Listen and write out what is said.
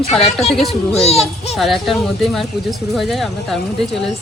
8:30 থেকে শুরু হয়ে যায়, 8:30-র মধ্যেই মায়ের পুজো শুরু হয়ে যায়। আমরা তার মধ্যেই চলে এসেছি।